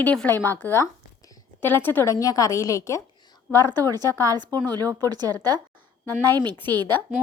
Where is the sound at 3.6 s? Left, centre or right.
Right.